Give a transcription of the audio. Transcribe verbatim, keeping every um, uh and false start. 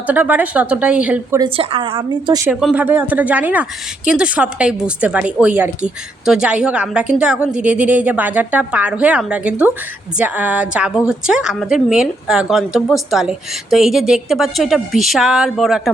যতটা পারে ততটাই হেল্প করেছে। আর আমি তো সেরকমভাবে অতটা জানি না, কিন্তু সবটাই বুঝতে পারি ওই আর কি। তো যাই হোক, আমরা কিন্তু এখন ধীরে ধীরে এই যে বাজারটা পার হয়ে আমরা কিন্তু যাব হচ্ছে আমাদের মেন গন্তব্যস্থলে। তো এই যে দেখতে পাচ্ছ, এটা বিশাল বড় একটা।